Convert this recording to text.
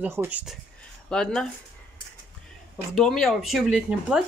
Захочет. Ладно. В дом я вообще в летнем платье.